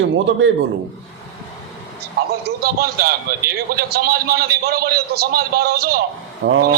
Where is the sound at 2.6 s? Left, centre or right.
Right.